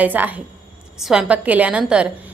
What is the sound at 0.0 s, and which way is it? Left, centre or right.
A woman's voice, centre.